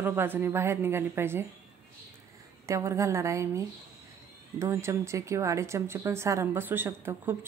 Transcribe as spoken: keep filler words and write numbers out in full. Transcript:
सर्व बाजूने बाहेर निघाली पाहिजे. त्यावर घालणार आहे मी दोन चमचे किंवा अडीच चमचे पण सारण बसू शकतं. खूप.